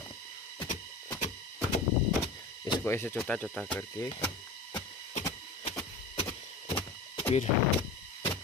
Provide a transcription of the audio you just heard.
इसको ऐसे छोटा छोटा करके फिर।